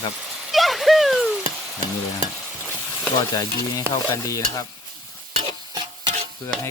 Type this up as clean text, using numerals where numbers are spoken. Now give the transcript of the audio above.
ครับ แบบนี้เลยนะครับ ก็จะยีให้เข้ากันดีนะครับ เพื่อให้